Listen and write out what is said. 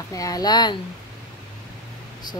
Ni Alan. So,